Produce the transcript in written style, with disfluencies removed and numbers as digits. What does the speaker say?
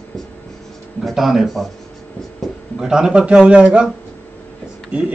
घटाने पर क्या हो जाएगा?